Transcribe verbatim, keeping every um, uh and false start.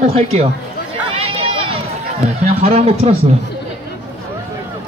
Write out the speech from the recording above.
꼭 할게요. 네, 그냥 바로 한 곡 틀었어요.